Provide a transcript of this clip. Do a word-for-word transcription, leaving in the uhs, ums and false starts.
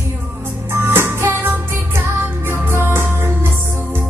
Che non ti cambio con nessuno.